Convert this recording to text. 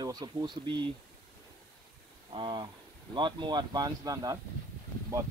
It was supposed to be a lot more advanced than that, but